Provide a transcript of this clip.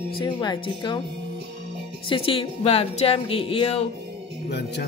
Xin vài chị không? Xin và trăm kỳ yêu. Và.